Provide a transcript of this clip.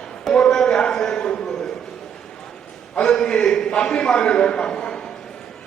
போட்டால் யார் செயல்படுத்துவது? அதற்கு தம்பிமார்கள் வேண்டாமா?